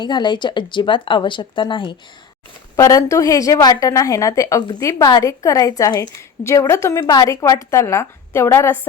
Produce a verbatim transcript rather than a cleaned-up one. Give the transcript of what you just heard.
घालायची अजिबात आवश्यकता नाही. परंतु हे जे वाटण आहे ना ते अगदी बारीक करायचं आहे. जेवढं तुम्ही बारीक वाटताल ना तेवढा रस्सा.